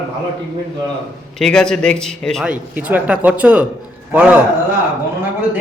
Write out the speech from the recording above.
ভালো ট্রিটমেন্ট করা হবে। ঠিক আছে, দেখছি। এসো। ভাই, কিছু একটা করছো? করো। দাদা, গণনা করে।